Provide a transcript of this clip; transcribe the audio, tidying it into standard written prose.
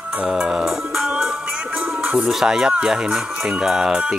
Bulu sayap ya, ini tinggal.